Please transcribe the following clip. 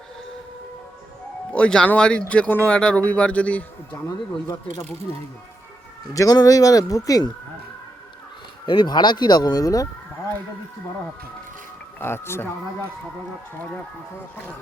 ওই জানুয়ারির যে কোনো একটা রবিবার যদি। জানুয়ারি রবিবার তো এটা বুকিং হয়ে গেছে। যে কোনো রবিবারে বুকিং। এমনি ভাড়া কী রকম এগুলোর? ভাড়া এটা দিচ্ছি 12,000 টাকা। আচ্ছা। 8,000, 7,000, 6,000, 5,000 সব।